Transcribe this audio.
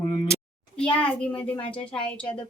म्हणून मी या आगीमध्ये माझ्या शाळेच्या.